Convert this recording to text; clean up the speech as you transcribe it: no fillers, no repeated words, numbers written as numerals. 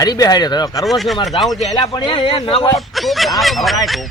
હરી બેહાડ્યો તો કરવો છે મારે જાવું છે. એલા પણ એ ના હોય. ના ખવડાય.